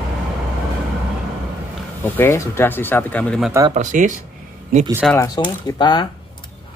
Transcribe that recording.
Oke, sudah sisa 3 mm persis. Ini bisa langsung kita